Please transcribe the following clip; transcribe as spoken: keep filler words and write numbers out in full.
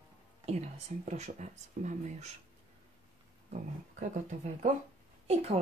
I razem, proszę bardzo, mamy już gołąbka gotowego. I kolejny.